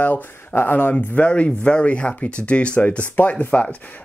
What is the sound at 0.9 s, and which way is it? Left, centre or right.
Speech, left.